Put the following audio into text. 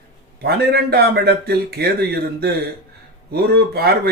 12ஆம் இடத்தில் கேது இருந்து குரு பார்வை.